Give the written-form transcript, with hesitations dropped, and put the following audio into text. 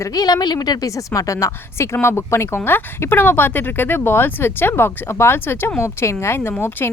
இருக்குது. எல்லாமே limited pieces மட்டும்தான். சீக்கிரமாக புக் பண்ணிக்கோங்க. இப்போ நம்ம பார்த்துட்டு இருக்கிறது பால்ஸ் வச்ச பாக்ஸ், பால்ஸ் வச்ச மோப் செயின்ங்க. இந்த மோப் செயின்.